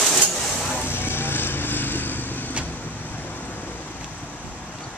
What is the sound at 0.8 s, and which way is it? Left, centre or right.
Vehicle, left.